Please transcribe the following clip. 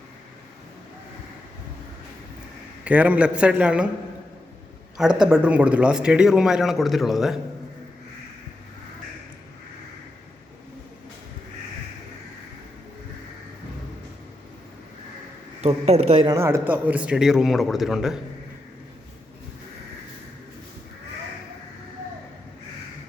കയറും ലെഫ്റ്റ് സൈഡിലാണ് അടുത്ത ബെഡ്റൂം കൊടുത്തിട്ടുള്ളത്. സ്റ്റഡി റൂമായിട്ടാണ് കൊടുത്തിട്ടുള്ളത്. തൊട്ടടുത്തായിട്ടാണ് അടുത്ത ഒരു സ്റ്റഡി റൂം കൂടെ കൊടുത്തിട്ടുണ്ട്.